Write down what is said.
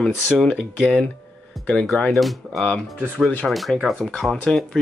Coming soon again. Gonna grind them. Just really trying to crank out some content for